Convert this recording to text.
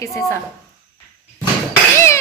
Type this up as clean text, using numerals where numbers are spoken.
Say.